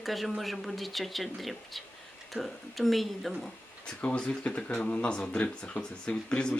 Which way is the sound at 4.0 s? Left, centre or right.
Left.